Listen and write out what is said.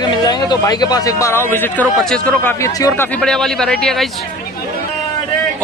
मिल जाएंगे। तो भाई के पास एक बार आओ, विजिट करो, परचेज करो। काफी अच्छी और काफी बढ़िया वाली वैरायटी है गाइस।